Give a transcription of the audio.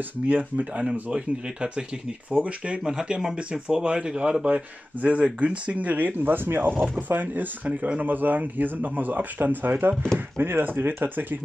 Es mir mit einem solchen Gerät tatsächlich nicht vorgestellt. Man hat ja mal ein bisschen Vorbehalte, gerade bei sehr, sehr günstigen Geräten. Was mir auch aufgefallen ist, kann ich euch nochmal sagen, hier sind nochmal so Abstandshalter. Wenn ihr das Gerät tatsächlich